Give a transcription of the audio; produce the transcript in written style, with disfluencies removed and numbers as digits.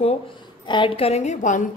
को ऐड करेंगे 1।